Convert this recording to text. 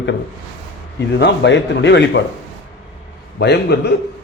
இருக்கிறது. இதுதான் பயத்தினுடைய வெளிப்பாடு. பயம்ங்கிறது.